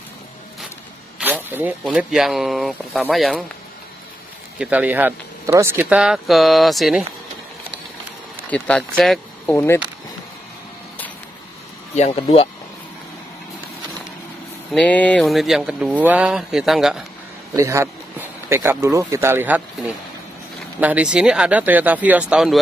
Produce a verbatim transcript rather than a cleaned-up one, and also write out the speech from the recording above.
Ya, ini unit yang pertama yang kita lihat. Terus kita ke sini. Kita cek unit yang kedua. Ini unit yang kedua, kita nggak lihat pickup dulu, kita lihat ini. Nah, di sini ada Toyota Vios tahun dua.